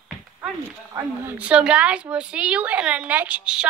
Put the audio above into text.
So guys, we'll see you in the next show.